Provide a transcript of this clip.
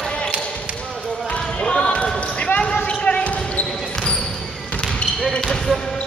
リバウンドしっかり。